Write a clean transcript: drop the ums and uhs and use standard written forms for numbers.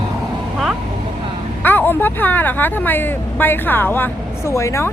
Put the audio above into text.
ฮะ อ้าวอมพระพาเหรอคะทำไมใบขาวอ่ะ สวยเนาะ